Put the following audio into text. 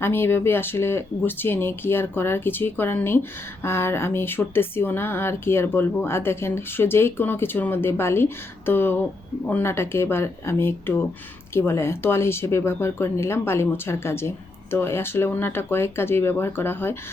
আমি এভাবে আসলে গুছিয়ে নিই, কি আর করার, কিছুই করার নেই। আর আমি সরতেছিও না, আর কি আর বলবো। আর দেখেন যেই কোনো কিছুর মধ্যে বালি, তো ওড়নাটাকে এবার আমি একটু কি বলে তোয়ালে হিসেবে ব্যবহার করে নিলাম বালি মোছার কাজে। তো আসলে ওড়নাটা কয়েক কাজেই ব্যবহার করা হয়।